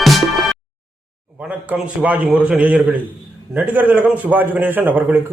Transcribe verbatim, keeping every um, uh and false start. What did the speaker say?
வணக்கம் சிவாஜி முரசு நேயர்களே. நடிகர் திலகம் சிவாஜி கணேசன் அவர்களுக்கு.